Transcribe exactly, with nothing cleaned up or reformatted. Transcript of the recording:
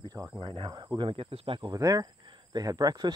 Be talking right now. We're gonna get this back over there. They had breakfast.